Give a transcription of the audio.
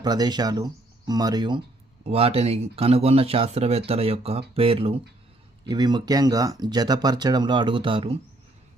ప్రదేశాలు మరియు వాటిని కనుగొన్న శాస్త్రవేత్తల యొక్క పేర్లు. ఇవి ముఖ్యంగా జతపరచడంలో అడుగుతారు.